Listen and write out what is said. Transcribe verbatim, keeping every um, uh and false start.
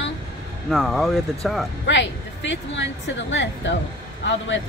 No, all the way at the top. Right, the fifth one to the left though. All the way at the